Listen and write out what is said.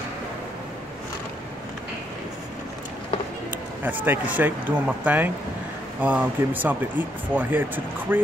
At Steak and Shake, doing my thing. Give me something to eat before I head to the crib.